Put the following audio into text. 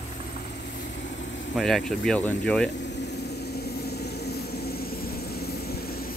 Might actually be able to enjoy it.